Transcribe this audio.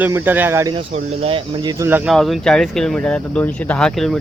Kilometre ह्या गाडीनं सोडलेलं आहे. म्हणजे इथून लखनौ अजून 40 किलोमीटर आहे, तर 210 किलोमीटर.